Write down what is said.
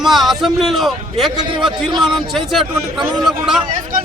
మా అసెంబ్లీలో ఏకగ్రీవ తీర్మానం చేసేటువంటి క్రమంలో కూడా.